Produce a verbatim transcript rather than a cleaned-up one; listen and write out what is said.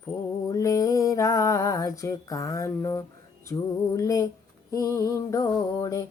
ફૂલે રાજ કાનો ઝૂલે હિંડોળે.